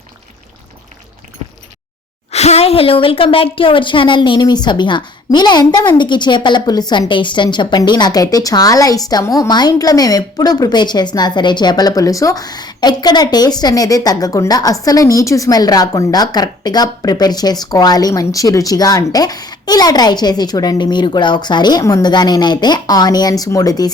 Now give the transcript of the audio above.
Hi hello, welcome back to our channel. నేను మీ సబిహా. మీలో ఎంతమందికి చేపల పులుసు అంటే ఇష్టం చెప్పండి. నాకైతే చాలా ఇష్టము. మా ఇంట్లో మేము ఎప్పుడూ ప్రిపేర్ చేసినా సరే చేపల పులుసు ఎక్కడ టేస్ట్ అనేది తగ్గకుండా, అస్సలు నీచు స్మెల్ రాకుండా కరెక్ట్గా ప్రిపేర్ చేసుకోవాలి మంచి రుచిగా అంటే ఇలా ట్రై చేసి చూడండి మీరు కూడా ఒకసారి. ముందుగా నేనైతే ఆనియన్స్ 3.